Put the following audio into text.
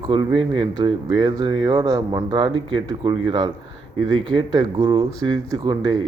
கொள்வேன் என்று வேதனையோட மன்றாடி கேட்டுக்கொள்கிறாள். இதை கேட்ட குரு சிரித்துக்கொண்டே,